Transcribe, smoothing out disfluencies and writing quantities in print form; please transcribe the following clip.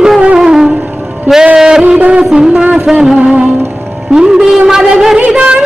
ஏறிடும் சிம்மாசனம் இந்து மதவெறிதான்.